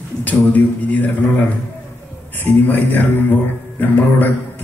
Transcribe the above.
ചോദ്യം വിനീതേട്ടനോടാണ്. സിനിമ ഇനി ഇറങ്ങുമ്പോൾ നമ്മളവിടെ.